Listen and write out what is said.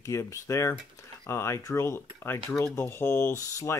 Gibbs there. I drilled the holes slightly.